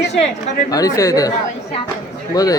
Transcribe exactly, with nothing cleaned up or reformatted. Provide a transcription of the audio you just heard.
अडीचशे आहेत. बरं.